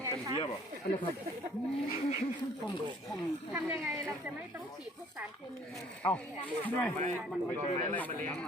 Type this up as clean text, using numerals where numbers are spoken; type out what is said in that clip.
เป็นเพี้ยบ่ ทำยังไงเราจะไม่ต้องฉีดพวกสารเคมี เอา ไม่